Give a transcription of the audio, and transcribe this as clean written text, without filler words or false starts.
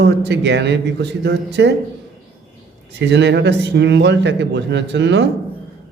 হচ্ছে, জ্ঞানের বিকশিত হচ্ছে। সেই জন্য এরকম একটা সিম্বলটাকে বোঝানোর জন্য।